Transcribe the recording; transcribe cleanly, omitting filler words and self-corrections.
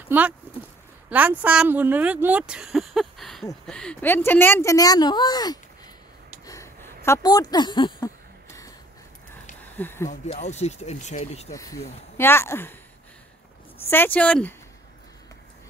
Mach langsam und rückmut. Wenn schnell, schnell, โอ้ย Kaputt. Aber die Aussicht entschädigt dafür. Ja, sehr schön.